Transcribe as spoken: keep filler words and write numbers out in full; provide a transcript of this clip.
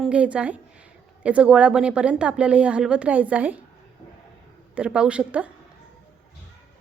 घ्यायचं आहे. याचा गोळा बनेपर्यंत आपल्याला हे हलवत राहायचं आहे. तर पाहू शकता.